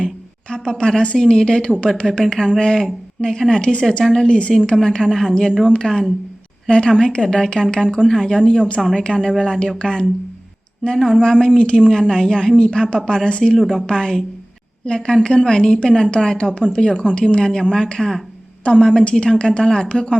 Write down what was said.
ภาพปาปารัสซี่นี้ได้ถูกเปิดเผยเป็นครั้งแรก ในขณะที่เสี่ยวจ้านและหลี่ซินกำลังทานอาหารเย็นร่วมกัน และทำให้เกิดรายการการค้นหายอดนิยม2รายการในเวลาเดียวกัน แน่นอนว่าไม่มีทีมงานไหนอยากให้มีภาพปาปารัสซี่หลุดออกไป และการเคลื่อนไหวนี้เป็นอันตรายต่อผลประโยชน์ของทีมงานอย่างมากค่ะ ต่อมาบัญชีทางการตลาดเพื่อความ